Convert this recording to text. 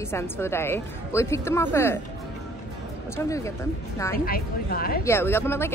Cents for the day. We picked them up at, what time did we get them? 9? Like 8:45? Yeah, we got them at like